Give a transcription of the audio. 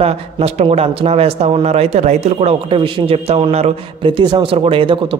నష్టం కూడా అంచనా వేస్తూ ఉన్నారు. అయితే రైతులు కూడా ఒకటే విషయం చెప్తా ఉన్నారు, ప్రతి సంవత్సరం కూడా ఏదో ఒక